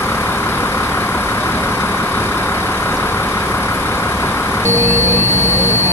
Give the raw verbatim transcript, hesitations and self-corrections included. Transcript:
(no speech)